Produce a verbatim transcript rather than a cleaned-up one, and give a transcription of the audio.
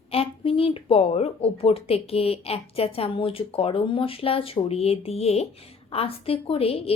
এক মিনিট পর ওপর থেকে এক চা চামচ গরম মশলা ছড়িয়ে দিয়ে আস্তে করে।